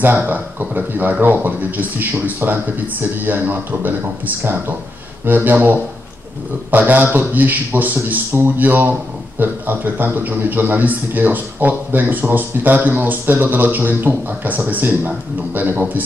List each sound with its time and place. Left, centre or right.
0.0 s a man's voice: right
5.2 s a man's voice: right